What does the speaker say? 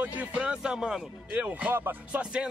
De França, mano, eu rouba sua cena.